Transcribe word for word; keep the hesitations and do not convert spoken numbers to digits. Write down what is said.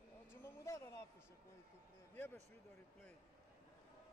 Hoćemo mu da da napiše koji tu pre. Jebeš video replay.